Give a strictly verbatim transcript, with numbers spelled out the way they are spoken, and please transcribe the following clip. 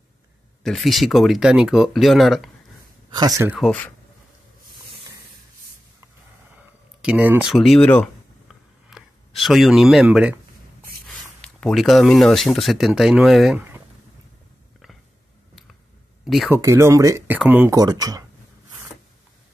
Del físico británico Leonard Hasselhoff, quien en su libro Soy Unimembre, publicado en mil novecientos setenta y nueve, dijo que el hombre es como un corcho.